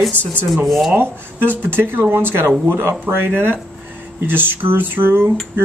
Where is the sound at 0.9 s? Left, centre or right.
Right.